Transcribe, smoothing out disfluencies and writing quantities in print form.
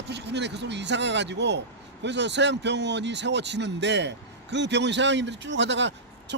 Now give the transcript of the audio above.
99년에 그쪽으로 이사 가가지고 거기서 서양병원이 세워지는데 그 병원이 서양인들이 쭉 하다가.